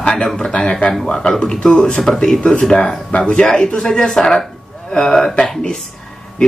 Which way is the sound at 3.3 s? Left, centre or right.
Left.